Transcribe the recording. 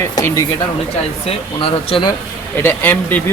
Indicator উনি চাইছে, ওনার হচ্ছে হলো এটা এমডিবি।